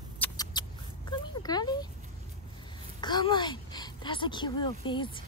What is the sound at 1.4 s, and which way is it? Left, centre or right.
Speech, centre.